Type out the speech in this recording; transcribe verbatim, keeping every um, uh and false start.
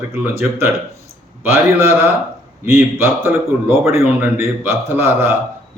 పత్రికల్లో చెప్తాడు, భార్యలారా మీ భర్తలకు లోబడి ఉండండి, భర్తలారా.